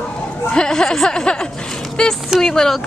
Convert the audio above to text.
This sweet little